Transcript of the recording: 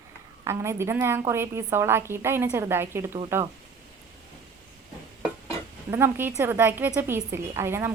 അങ്ങനെ ഇതിനെ ഞാൻ കുറേ പീസുകളാക്കിയിട്ട് അതിനെ ചെറുതാക്കി എടുത്തു കേട്ടോ. എന്നിട്ട് നമുക്ക് ഈ ചെറുതാക്കി വെച്ച പീസില്ലേ, അതിനെ നമുക്ക്